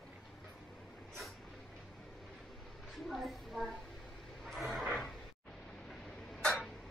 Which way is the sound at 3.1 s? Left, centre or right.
Centre.